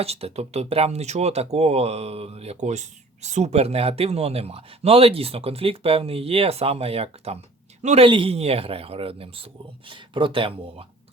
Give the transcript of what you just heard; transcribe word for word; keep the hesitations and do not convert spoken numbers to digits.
Бачите, тобто прям нічого такого е, якогось супер негативного нема. Ну, але дійсно, конфлікт певний є, саме як там, ну, релігійні егрегори, одним словом. Про те мова.